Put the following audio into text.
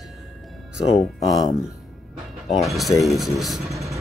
So, all I can say is.